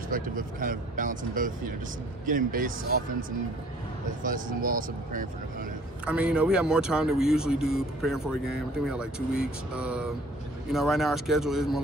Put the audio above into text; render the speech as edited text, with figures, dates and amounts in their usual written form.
Perspective of kind of balancing both, just getting base offense and athleticism while also preparing for an opponent. I mean, we have more time than we usually do preparing for a game. I think we have like 2 weeks. Right now our schedule is more